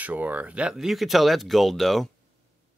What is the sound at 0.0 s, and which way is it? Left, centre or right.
Speech, right.